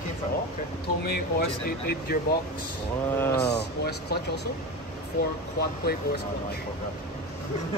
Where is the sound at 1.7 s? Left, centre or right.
Left.